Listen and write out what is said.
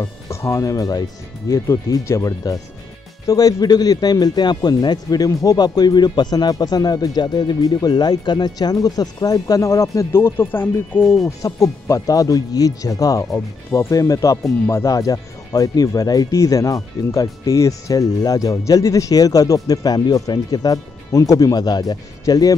और खाने में गाइस ये तो थी ज़बरदस्त। तो गाइस वीडियो के लिए इतना ही, मिलते हैं आपको नेक्स्ट वीडियो में। होप आपको ये वीडियो पसंद आया। पसंद आया तो जाते जाते वीडियो को लाइक करना, चैनल को सब्सक्राइब करना और अपने दोस्त और फैमिली को सबको बता दो ये जगह। और बफे में तो आपको मज़ा आ जाए और इतनी वैरायटीज़ है ना, इनका टेस्ट है लाजवाब। जल्दी से शेयर कर दो अपने फैमिली और फ्रेंड्स के साथ, उनको भी मज़ा आ जाए। चलिए।